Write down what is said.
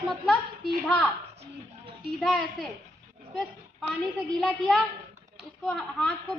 मतलब सीधा सीधा ऐसे इस पे पानी से गीला किया, इसको हाथ को।